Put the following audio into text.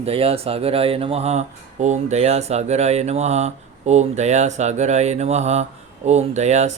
दयासागराय नमः. ओम दयासागराय नमः. ओम दयासागराय नमः. ओम दया.